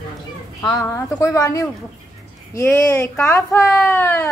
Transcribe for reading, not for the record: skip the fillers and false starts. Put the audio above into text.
हाँ हाँ, तो कोई बात नहीं। ये काफल।